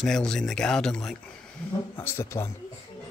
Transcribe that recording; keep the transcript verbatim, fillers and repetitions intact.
Snails in the garden, like. That's the plan.